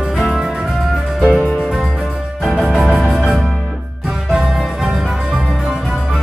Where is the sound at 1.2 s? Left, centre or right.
Left.